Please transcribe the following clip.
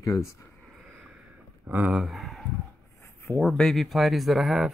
Because 4 baby platies that I have